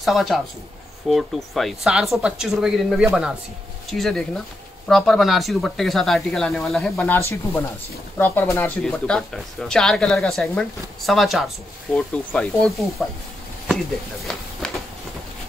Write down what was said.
425 रुपये। 425। 425 रुपए की रेंज में भैया बनारसी चीजें देखना, प्रॉपर बनारसी दुपट्टे के साथ आर्टिकल आने वाला है। Banarasi to Banarasi, proper Banarasi dupatta, 4 colour का सेगमेंट, 425। 425। 425 चीज देखना भैया।